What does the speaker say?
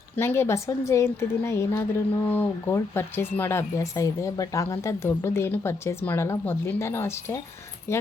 ನನಗೆ ಬಸವನ ಜಯಂತಿ ದಿನ ಏನಾದ್ರೂ ಗೋಲ್ಡ್ ಪರ್ಚೇಸ್ ಮಾಡೋ ಅಭ್ಯಾಸ ಇದೆ. ಬಟ್ ಹಾಗಂತ ದೊಡ್ಡದೇನು ಪರ್ಚೇಸ್ ಮಾಡಲ್ಲ, ಮೊದಲಿಂದನೂ ಅಷ್ಟೇ.